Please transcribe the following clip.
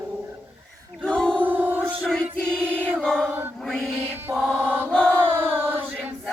Душу й тіло ми положим.